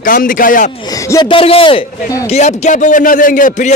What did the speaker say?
काम दिखाया। ये डर गए कि अब क्या पवना देंगे, फिर ये।